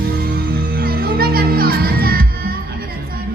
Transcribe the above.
ถ่ายรูปด้วยกันก่อนนะจ๊ะพี่แดนเซอร์